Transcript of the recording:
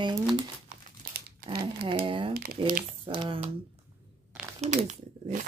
Thing I have is, what is it? This